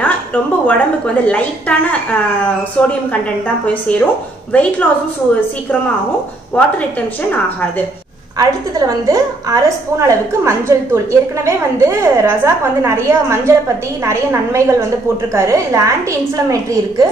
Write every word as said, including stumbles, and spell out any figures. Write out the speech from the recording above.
ரொம்ப உடம்புக்கு வந்து லைட்டான சோடியம் கண்டென்ட் தான் போய் சேரும். வெயிட் லாஸும் சீக்கிரமாக ஆகும், வாட்டர் ரிட்டன்ஷன் ஆகாது. அடுத்ததுல வந்து அரை ஸ்பூன் அளவுக்கு மஞ்சள் தூள். ஏற்கனவே வந்து ரசாக் வந்து நிறைய மஞ்சளை பத்தி நிறைய நன்மைகள் வந்து போட்டிருக்காரு. இதுல ஆன்டி இன்ஃபிளமேட்டரி இருக்கு.